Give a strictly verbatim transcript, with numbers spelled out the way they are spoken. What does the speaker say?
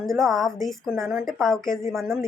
అందులో హాఫ్ తీసుకున్నాను, అంటే పావు కేజీ మందం.